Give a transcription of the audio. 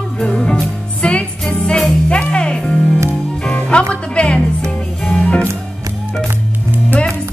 Route 66. Hey, I'm with the band this evening.